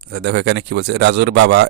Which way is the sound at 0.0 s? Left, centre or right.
Right.